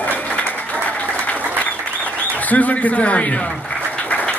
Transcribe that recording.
Susan Catania.